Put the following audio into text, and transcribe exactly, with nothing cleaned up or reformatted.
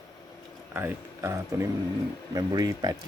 ไออ่าตัวนี้มัน Memory แปด